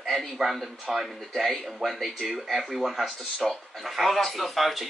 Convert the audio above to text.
Any random time in the day, and when they do, everyone has to stop and have tea.